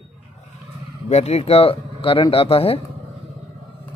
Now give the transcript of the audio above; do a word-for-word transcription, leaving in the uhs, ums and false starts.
Battery का current आता है।